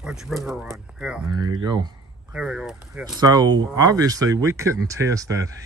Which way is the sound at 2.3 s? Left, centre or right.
Centre.